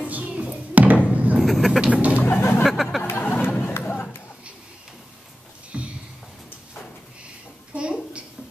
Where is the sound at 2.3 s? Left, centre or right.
Left.